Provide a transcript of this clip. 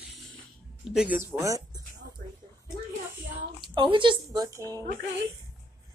Biggest what? Can I help y'all? Oh, we're just looking. Okay.